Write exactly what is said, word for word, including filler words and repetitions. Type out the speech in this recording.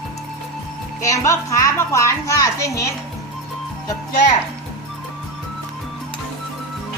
แกงบักขาบักหวานค่ะเจ๊เห็ด จับแซ่บ